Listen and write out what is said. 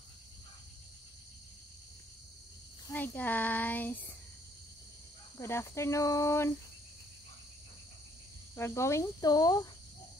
Hi guys. Good afternoon. We're going to